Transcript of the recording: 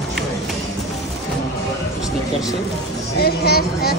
Sticker sih.